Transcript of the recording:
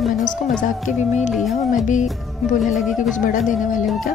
मैंने उसको मजाक के भी में ही लिया और मैं भी बोलने लगी कि कुछ बड़ा देने वाले हो क्या।